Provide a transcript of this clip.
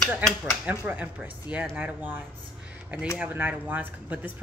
The Emperor, Emperor, Empress. Yeah, Knight of Wands. And then you have a Knight of Wands, but this